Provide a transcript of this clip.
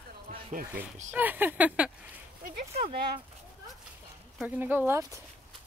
We just go back. We're gonna go left.